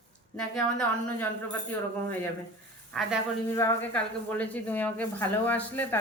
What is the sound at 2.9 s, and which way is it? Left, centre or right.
Speech, centre.